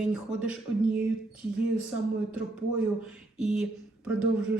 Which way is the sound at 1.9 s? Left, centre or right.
Left.